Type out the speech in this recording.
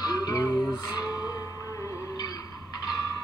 Please.